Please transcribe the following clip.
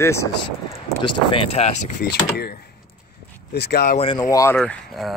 This is just a fantastic feature here. This guy went in the water.